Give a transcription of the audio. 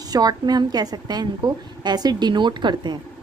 Short में हम कह सकते हैं इनको ऐसे डिनोट करते हैं।